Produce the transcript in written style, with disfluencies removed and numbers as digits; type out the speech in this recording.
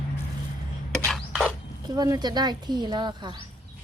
คิดว่าน่าจะได้ที่แล้วล่ะค่ะ